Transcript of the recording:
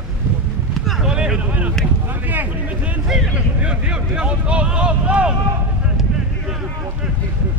Auf, auf, auf, auf!